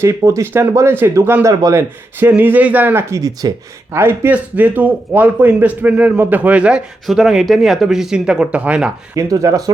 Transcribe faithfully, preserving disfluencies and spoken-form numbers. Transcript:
সেই প্রতিষ্ঠান বলেন, সেই দোকানদার বলেন, সে নিজেই জানে না কি দিচ্ছে। আইপিএস যেহেতু অল্প ইনভেস্টমেন্টের মধ্যে হয়ে যায়, সুতরাং এটা নিয়ে এত বেশি চিন্তা করতে হয় না। কিন্তু যারা